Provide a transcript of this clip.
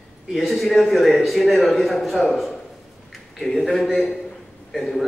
Y ese silencio de 7 de los 10 acusados, que evidentemente el Tribunal